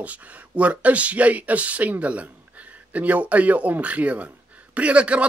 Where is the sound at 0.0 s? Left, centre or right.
Right.